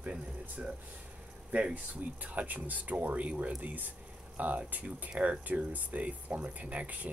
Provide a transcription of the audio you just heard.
And it's a very sweet, touching story where these two characters, they form a connection.